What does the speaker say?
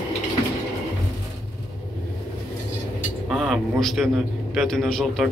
А, может, я на пятый нажал так.